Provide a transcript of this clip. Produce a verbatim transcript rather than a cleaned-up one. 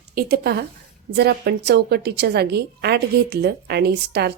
इथे पहा, जर आपण चौकटीच्या जागी ॲट घेतलं आणि स्टार.